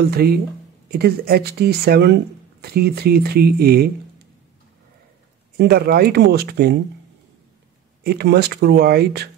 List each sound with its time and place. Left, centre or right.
0.0 s speech: right
5.6 s speech: right
8.0 s speech: right